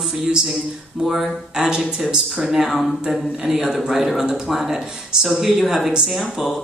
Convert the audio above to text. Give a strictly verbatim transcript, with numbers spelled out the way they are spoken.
For using more adjectives per noun than any other writer on the planet. So here you have example.